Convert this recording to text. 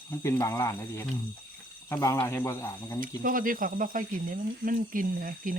มันเป็นบางร้านนะที่เฮ็ด ถ้าบางร้านเฮ็ดบ่สะอาดมันก็ไม่กิน ปกติเขาก็บ่ค่อยกินเนี่ยมันกินนะกิน